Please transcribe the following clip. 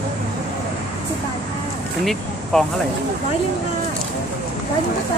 10 บาทค่ะ อันนี้กองเท่าไหร่ 100ค่ะ100